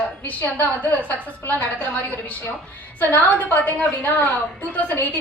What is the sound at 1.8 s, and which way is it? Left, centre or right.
A woman's voice, left.